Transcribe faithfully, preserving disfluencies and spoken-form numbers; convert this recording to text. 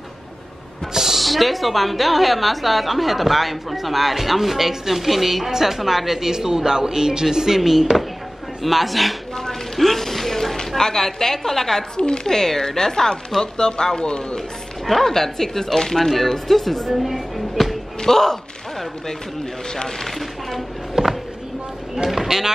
They sold by me. They don't have my size. I'm gonna have to buy them from somebody. I'm gonna ask them, can they tell somebody that they sold out and just send me my size. I got that color. I got two pair. That's how bucked up I was. Girl, I gotta take this off my nails. This is, oh, I gotta go back to the nail shop. And I